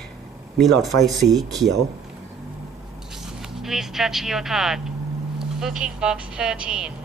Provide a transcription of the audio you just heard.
มีหลอดไฟสีเขียว Please touch your card. Booking box 13.